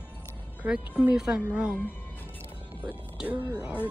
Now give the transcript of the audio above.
Correct me if I'm wrong, but there are